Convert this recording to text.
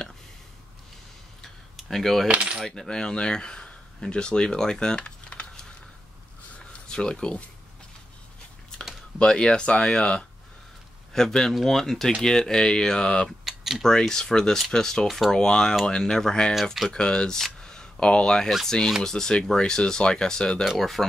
And go ahead and tighten it down there and just leave it like that. It's really cool. But yes, I have been wanting to get a brace for this pistol for a while and never have, because all I had seen was the SIG braces, like I said, that were from